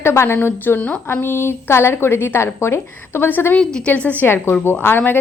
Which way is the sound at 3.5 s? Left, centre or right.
Centre.